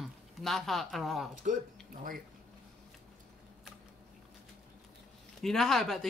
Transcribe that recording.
Not hot at all. It's good. I like it. You know how I bet